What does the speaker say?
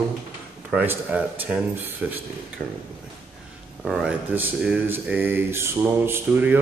Priced at $1050 currently. All right, this is a small studio.